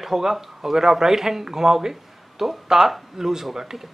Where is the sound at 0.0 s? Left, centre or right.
Centre.